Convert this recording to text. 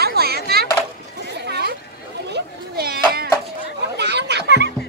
Quạt á. Gà.